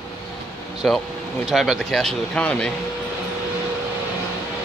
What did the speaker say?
So when we talk about the cashless economy,